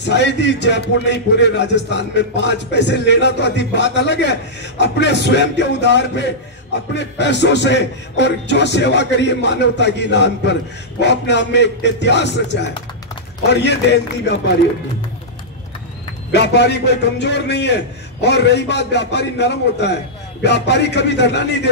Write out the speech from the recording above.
शायद ही जयपुर नहीं पूरे राजस्थान में 5 पैसे लेना तो अधिक बात अलग है, अपने स्वयं के उधार पे, अपने पैसों से और जो सेवा करी है मानवता की नाम पर, वो अपने आप में एक इतिहास रचा है। और ये then थी व्यापारियों की। व्यापारी कोई कमजोर नहीं है। और रही बात, व्यापारी नरम होता है, व्यापारी कभी धरना नहीं देता।